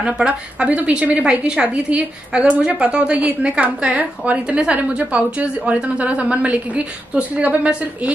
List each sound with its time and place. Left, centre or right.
0.0 s a woman's voice: centre